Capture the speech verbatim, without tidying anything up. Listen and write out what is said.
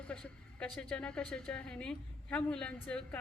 कश कशाच्या ना कशाच्या ह्याने ह्या मुलांचं.